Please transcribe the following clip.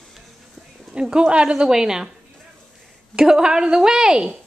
Go out of the way now. Go out of the way!